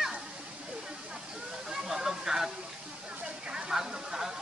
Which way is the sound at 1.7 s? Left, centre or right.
Centre.